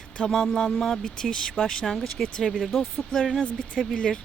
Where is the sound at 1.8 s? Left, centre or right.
Centre.